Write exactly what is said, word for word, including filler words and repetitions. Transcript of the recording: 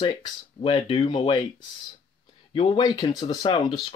Six, Where Doom Awaits. You awaken to the sound of